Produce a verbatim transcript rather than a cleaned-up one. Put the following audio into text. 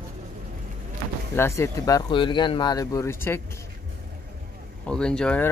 Lasetti bar qo'yilgan, Malibu richak. Qolgan joyi.